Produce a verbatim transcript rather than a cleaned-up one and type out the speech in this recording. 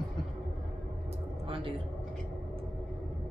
Come on, dude.